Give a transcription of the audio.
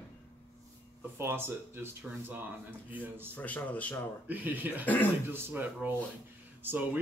The faucet just turns on and he is fresh out of the shower. Yeah, like just sweat rolling. So we